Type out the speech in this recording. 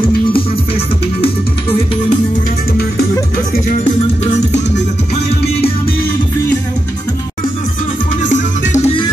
Domingo pra festa do mundo, corredor namora na cana, vaquejada é uma grande família. Mãe, amiga, amigo fiel, na hora da sanfona, seu.